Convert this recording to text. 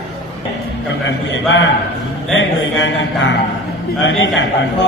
กำนันผู้ใหญ่บ้านและหน่วยงานต่างๆได้จากปากท่อ